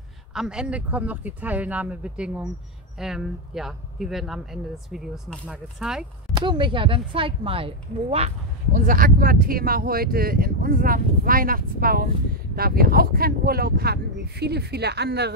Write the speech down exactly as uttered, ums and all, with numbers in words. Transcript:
Am Ende kommen noch die Teilnahmebedingungen. Ähm, ja, die werden am Ende des Videos nochmal gezeigt. So Micha, dann zeig mal. Wow. Unser Aqua-Thema heute in unserem Weihnachtsbaum, da wir auch keinen Urlaub hatten, wie viele, viele andere.